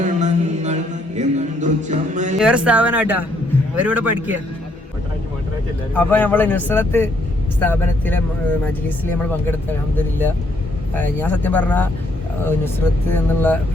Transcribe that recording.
വേറെ സ്ഥാപനമായിട്ടാ അവരിവിടെ പഠിക്കുക. അപ്പൊ നമ്മള് നുസ്രത്ത് സ്ഥാപനത്തിലെ മജ്ലിസിൽ നമ്മൾ പങ്കെടുത്ത അൽഹംദുലില്ലാ. ഞാൻ സത്യം പറഞ്ഞ നുസ്രത്ത് എന്നുള്ള